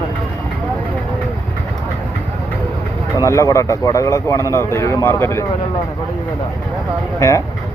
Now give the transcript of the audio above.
നല്ല കുട കേട്ടോ. കുടകളൊക്കെ വേണമെന്നുണ്ടോ തിരൂർ മാർക്കറ്റിൽ?